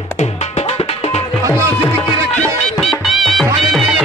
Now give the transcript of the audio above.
अल्लाह जिंदगी रखे। सारे।